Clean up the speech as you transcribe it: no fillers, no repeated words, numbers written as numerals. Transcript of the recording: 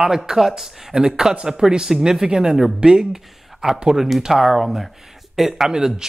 Of cuts, and the cuts are pretty significant and they're big, I put a new tire on there. I mean, the